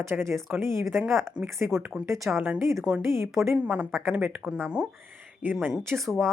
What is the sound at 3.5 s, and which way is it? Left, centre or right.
Speech, right.